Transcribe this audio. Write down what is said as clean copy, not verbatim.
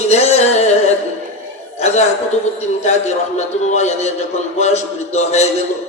ছিলেন। খাজা কুতুবউদ্দিন কাকি রহমাতুল্লাহ আলাইহি যখন বয়স বৃদ্ধ হয়ে গেল,